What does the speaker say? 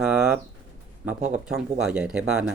ครับ มาพบกับช่องผู้บ่าวใหญ่ไทยบ้านนะ